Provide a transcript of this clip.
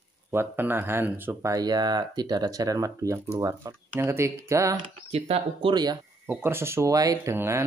Buat penahan supaya tidak ada cairan madu yang keluar. Yang ketiga, kita ukur ya. Ukur sesuai dengan